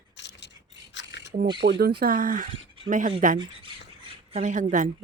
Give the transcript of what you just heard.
Umupo doon sa may hagdan. Sa may hagdan.